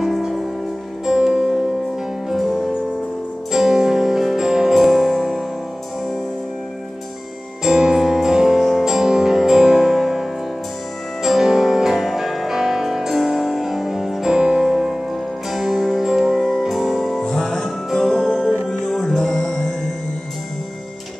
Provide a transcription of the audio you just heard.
I know your life.